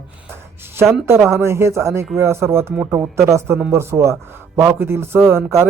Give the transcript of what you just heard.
शांत राहणं हेच अनेक वेळा सर्वात मोठं उत्तर असतं. नंबर 16, भावकीतील सण कार्य.